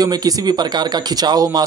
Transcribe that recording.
में किसी भी प्रकार का खिंचाव हो।